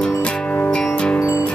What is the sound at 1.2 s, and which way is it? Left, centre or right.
Music, left.